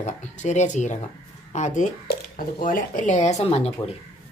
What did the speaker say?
ചെറിയ ജീരകം, അതുപോലെ ഒരു ലേശം മഞ്ഞൾപ്പൊടി.